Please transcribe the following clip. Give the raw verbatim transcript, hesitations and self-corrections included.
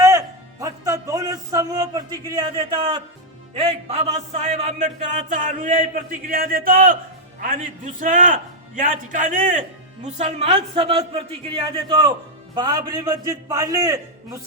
फक्त दोनच समूह प्रतिक्रिया देतात. एक बाबासाहेब आंबेडकरांचा अनुयायी प्रतिक्रिया देतो आणि दुसरा या ठिकाणी मुसलमान समाज प्रतिक्रिया देतो. बाबरी मस्जिद पाडली. मुसलमान.